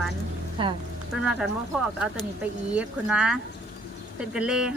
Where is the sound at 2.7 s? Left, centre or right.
Centre.